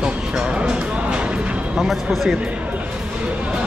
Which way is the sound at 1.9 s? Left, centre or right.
Centre.